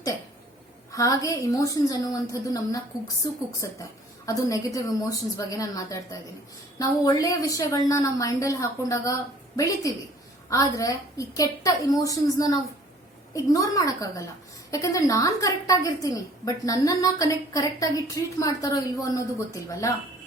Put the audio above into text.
ಹಾಗೆ ಇಮೋಷನ್ಸ್ ಅನ್ನುವಂಥದ್ದು ನಮ್ಮನ್ನ ಕುಗ್ಸುತ್ತೆ. ಅದು ನೆಗೆಟಿವ್ ಇಮೋಷನ್ಸ್ ಬಗ್ಗೆ ನಾನು ಮಾತಾಡ್ತಾ ಇದ್ದೀನಿ. ನಾವು ಒಳ್ಳೆಯ ವಿಷಯಗಳನ್ನ ನಮ್ಮ ಮೈಂಡಲ್ಲಿ ಹಾಕೊಂಡಾಗ ಬೆಳಿತೀವಿ. ಆದ್ರೆ ಈ ಕೆಟ್ಟ ಇಮೋಷನ್ಸ್ ನ ನಾವು ಇಗ್ನೋರ್ ಮಾಡಕ್ಕಾಗಲ್ಲ. ಯಾಕಂದ್ರೆ ನಾನ್ ಕರೆಕ್ಟ್ ಆಗಿರ್ತೀನಿ, ಬಟ್ ನನ್ನನ್ನ ಕರೆಕ್ಟ್ ಆಗಿ ಟ್ರೀಟ್ ಮಾಡ್ತಾರೋ ಇಲ್ವೋ ಅನ್ನೋದು ಗೊತ್ತಿಲ್ವಲ್ಲ.